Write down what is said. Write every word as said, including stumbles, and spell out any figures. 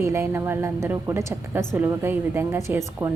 వీలైన వాళ్ళందరూ కూడా చక్కగా సులువుగా ఈ విధంగా చేసుకోండి.